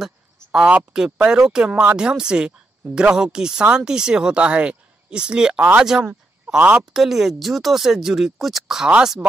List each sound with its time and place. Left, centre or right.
0.0 s a sound: centre
0.9 s speech: centre
5.6 s speech: right
6.9 s speech: centre